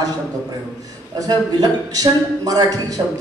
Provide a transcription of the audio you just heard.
शब्दप्रयोग, असं विलक्षण मराठी शब्द.